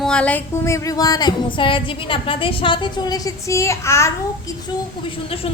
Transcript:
আলাইকুম এভরিওয়ান, আমি মুসাররাত জাবিন আপনাদের সাথে চলে এসেছি আরও কিছু খুবই সুন্দর সুন্দর।